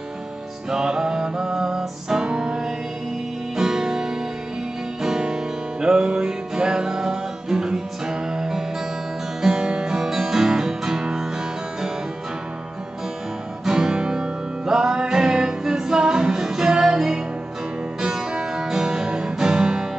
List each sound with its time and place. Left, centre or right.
0.7 s music: centre
13.7 s music: centre
19.3 s guitar: centre